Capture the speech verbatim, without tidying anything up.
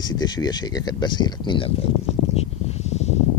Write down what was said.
Felkészítés hülyeségeket beszélek, minden felkészítés.